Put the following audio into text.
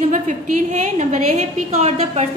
Number 15 है, number A है pick out the person.